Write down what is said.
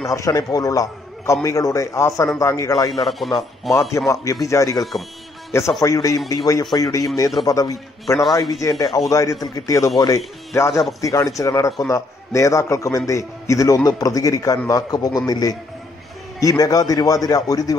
ഹർഷനെ പോലുള്ള കമ്മികളുടെ ആസനം താങ്ങികളായി നടക്കുന്ന മാധ്യമ വ്യഭിചാരികൾക്കും SFIയുടെയും DYFIയുടെയും നേതൃപദവി പിണറായി വിജയന്റെ ഔദാര്യത്തിൽ കിട്ടിയതുപോലെ രാജഭക്തി കാണിച്ച് നടക്കുന്ന നേതാക്കൾക്കും എന്തേ ഇതിലൊന്ന് പ്രതികരിക്കാൻ നാക്ക് പൊങ്ങുന്നില്ലേ? ഈ മെഗാ തിരുവാതിര ഒരു ദിവസം.